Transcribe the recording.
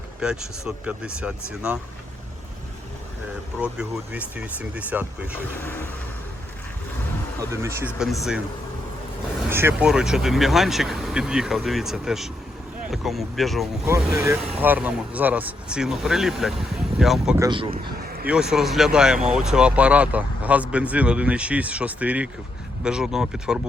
5650 ціна. Пробігу 280 пишуть. 1,6 бензин. Ще поруч один міганчик під'їхав, дивіться, теж в такому бежевому кольорі, гарному. Зараз ціну приліплять, я вам покажу. І ось розглядаємо оцього апарата. Газ, бензин 1,6, 6 рік, без жодного підфарбування.